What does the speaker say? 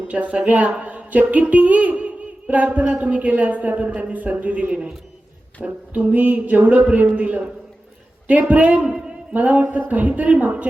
तुमच्या सगळ्याच्या कितीही प्रार्थना तुम्ही केल्या असत्या, पण त्यांनी संधी दिली नाही. पण तुम्ही जेवढं प्रेम दिलं ते प्रेम मला वाटतं काहीतरी मागच्या.